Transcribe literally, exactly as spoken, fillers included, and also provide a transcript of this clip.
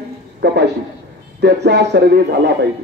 कपाशी, त्याचा सर्वे झाला पाहिजे.